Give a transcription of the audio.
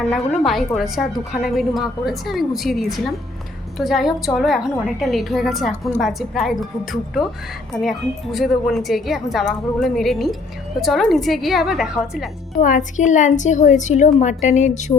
রান্নাগুলো মাই করেছে, আর দুখানা মেনু মা করেছে, আমি গুছিয়ে দিয়েছিলাম। তো যাই হোক চলো, এখন অনেকটা লেট হয়ে গেছে, এখন বাজে প্রায় দুপুর 2টো। তো আমি এখন পুজো দেবো নিচে গিয়ে, এখন জামা কাপড়গুলো মেরে নিই। তো চলো নিচে গিয়ে আবার দেখা হচ্ছে লাঞ্চ। তো আজকের লাঞ্চে হয়েছিল মাটনের ঝোল।